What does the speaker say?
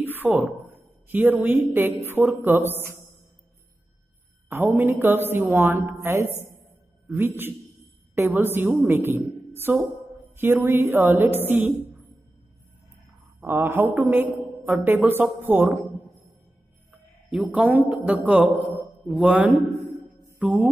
4. Here we take 4 cups. How many cups you want as which tables you making. So here we let's see how to make a tables of 4. You count the cup 1, 2.